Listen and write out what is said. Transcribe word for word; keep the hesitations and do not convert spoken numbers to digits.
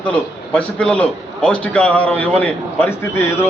పసిపిల్లలు పౌష్టికాహారం ఇవ్వని పరిస్థితి ఎదురు.